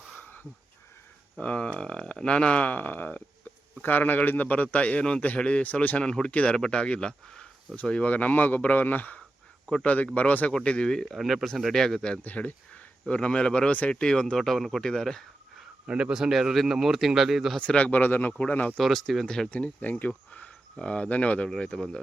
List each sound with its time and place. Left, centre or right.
0.2 s a sound: left
1.4 s speech: left
12.2 s speech: left
13.7 s speech: left
13.9 s speech: centre
14.3 s speech: centre
15.9 s speech: centre
17.6 s speech: left
18.0 s speech: left
18.8 s speech: centre
19.5 s speech: left
19.8 s speech: left
20.3 s speech: left